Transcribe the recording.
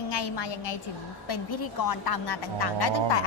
ไงมายังไงถึงเป็นพิธีกรตามงานต่างๆ ได้ตั้งแต่